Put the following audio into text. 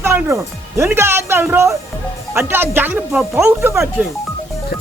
ఎందుకు ఆత్మలు అంటే ఆ జగన్ పౌరుషం వచ్చి.